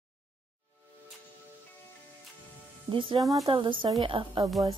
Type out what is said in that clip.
This drama tells the story of a boss